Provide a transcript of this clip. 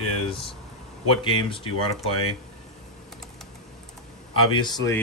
Is what games do you want to play? Obviously,